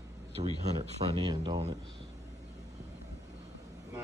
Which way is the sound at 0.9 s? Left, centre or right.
Right.